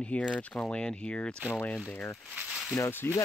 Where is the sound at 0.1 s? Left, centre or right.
Left.